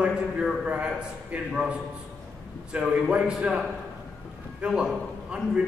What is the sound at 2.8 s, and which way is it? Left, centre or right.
A man's voice, centre.